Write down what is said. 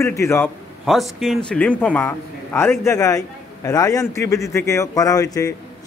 Of Hodgkin's lymphoma. আরেক জায়গায় Ryan Trivedi থেকে করা হয়েছে।